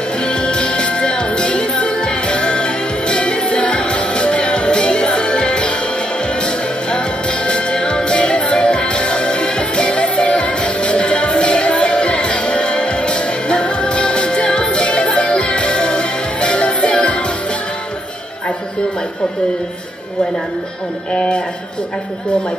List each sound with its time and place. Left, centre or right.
0.2 s music: left
7.4 s music: left
21.1 s a sound: left